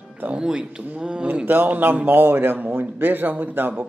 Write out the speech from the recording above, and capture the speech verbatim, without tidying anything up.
Então, muito, muito. Então namora muito, beija muito na boca.